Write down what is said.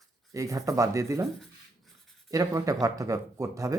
এই ঘরটা বাদ দিয়ে দিলাম। এরকম একটা ঘর থেকে করতে হবে।